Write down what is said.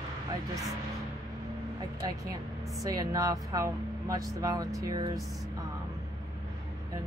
I can't say enough how much the volunteers and